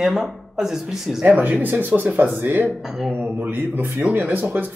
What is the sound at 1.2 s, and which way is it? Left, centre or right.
Speech, right.